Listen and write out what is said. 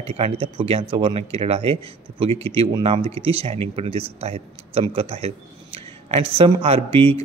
ठिकाणी त्या फुग्यांचं वर्णन केलेलं आहे. ते फुगे किती उन्हामध्ये किती शायनिंगपणे दिसत आहेत, चमकत आहेत. And some are big.